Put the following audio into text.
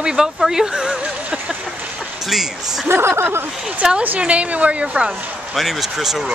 We vote for you? Please. Tell us your name and where you're from. My name is Chris O'Rourke.